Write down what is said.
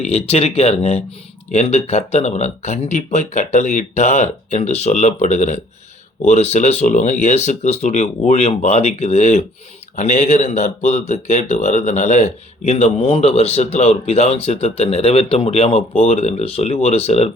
எச்சரிக்கையா இருங்க என்று கர்த்தர் கண்டிப்பாய் கட்டளையிட்டார் என்று சொல்லப்படுகிறது. ஒரு சிலர் சொல்லுவாங்க, இயேசு கிறிஸ்துடைய ஊழியம் பாதிக்குது, அநேகர் இந்த அற்புதத்தை கேட்டு வர்றதுனால இந்த 3 வருஷத்தில் அவர் பிதாவின் சித்தத்தை நிறைவேற்ற முடியாமல் போகிறது என்று சொல்லி ஒரு சிலர்.